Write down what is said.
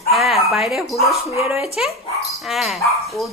হ্যাঁ, বাইরে হুলো শুয়ে রয়েছে। হ্যাঁ, ও।